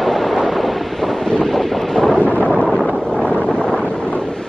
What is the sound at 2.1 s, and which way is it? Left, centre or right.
Thunder, left.